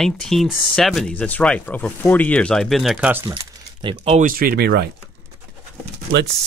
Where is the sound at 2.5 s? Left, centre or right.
Centre.